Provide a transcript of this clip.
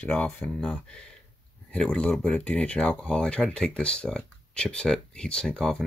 It off and hit it with a little bit of denatured alcohol. I tried to take this chipset heatsink off, and